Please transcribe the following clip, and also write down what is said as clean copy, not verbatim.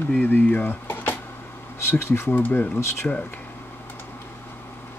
Be the 64-bit. Let's check.